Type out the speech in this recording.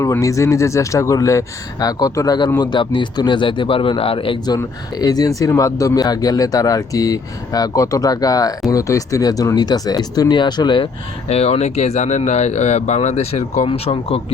নিজে নিজে চেষ্টা করলে কত টাকার মধ্যে আপনি ইস্তোনিয়া যাইতে পারবেন, আর একজন এজেন্সির মাধ্যমে গেলে তারা আর কি কত টাকা মূলত ইস্তোনিয়ার জন্য নিতেছে। ইস্তোনিয়া আসলে অনেকে জানেন না, বাংলাদেশের কম সংখ্যক।